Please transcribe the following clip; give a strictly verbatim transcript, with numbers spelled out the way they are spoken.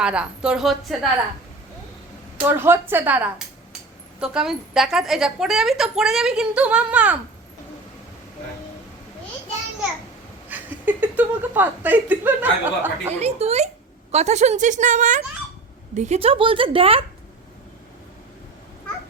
দাঁড়া, তোর হচ্ছে, দাঁড়া, তোর হচ্ছে, দাঁড়া, তোকে আমি দেখা, এই যা পড়ে যাবি তো, পড়ে যাবি কিন্তু মাম্মাম। তোমাকে পাত্তাই দিল না। আয় বাবা, পার্টি করবো। এলি তুই কথা শুনছিস না আমার? দেখেছো, বলছে দেখ।